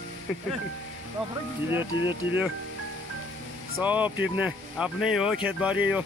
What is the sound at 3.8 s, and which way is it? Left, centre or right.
Speech, centre.